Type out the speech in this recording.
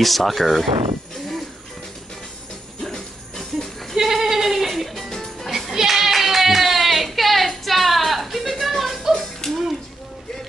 Soccer. Yay! Yay! Good job! Keep it going. Ooh.